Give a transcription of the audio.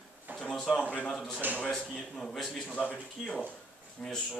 Тим самим приєднати до себе весь ліс на заході Києва між.